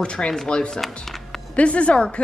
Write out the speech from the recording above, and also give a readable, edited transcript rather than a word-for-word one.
Translucent. This is our